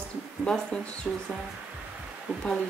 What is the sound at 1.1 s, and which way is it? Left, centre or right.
Speech, centre.